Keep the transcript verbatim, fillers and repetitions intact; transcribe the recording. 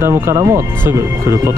ダムからもすぐ来ること。